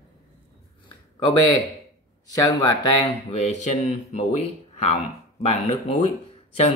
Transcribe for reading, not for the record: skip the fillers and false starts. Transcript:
Câu B, Sơn và Trang vệ sinh mũi họng bằng nước muối. Sơn.